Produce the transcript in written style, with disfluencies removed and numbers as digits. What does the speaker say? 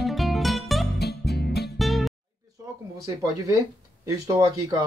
Pessoal, como você pode ver, eu estou aqui com a